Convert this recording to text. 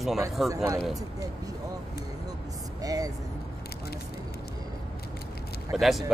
Gonna hurt one of them. Took that beat off, yeah, he'll be spazzing on the stage. Yeah. But that's.